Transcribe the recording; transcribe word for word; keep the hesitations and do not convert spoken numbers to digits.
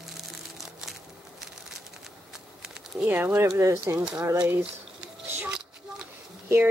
Yeah, whatever those things are, ladies. Here.